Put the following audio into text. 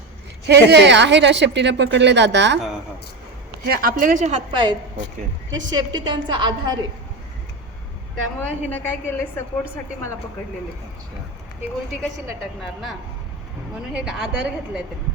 हे जे आहे ना, शेपटीला पकडले दादा, हा हा हे आपले कसे हातपाय आहेत, हे शेपटी त्यांचा आधार आहे. त्यामुळे हिनं काय केलंय, सपोर्टसाठी मला पकडलेले. ही उलटी कशी लटकणार ना, म्हणून हे एक आधार घेतलाय त्यांनी.